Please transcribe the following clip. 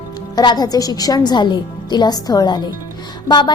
राधाचे शिक्षण झाले, तिला स्थळ आले. बाबा.